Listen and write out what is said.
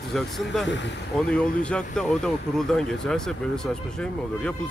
Yapacaksın da onu yollayacak da o da o kuruldan geçerse böyle saçma şey mi olur? Yapılacak.